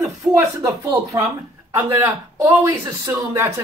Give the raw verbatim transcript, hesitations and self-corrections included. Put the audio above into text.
The force of the fulcrum, I'm gonna always assume that's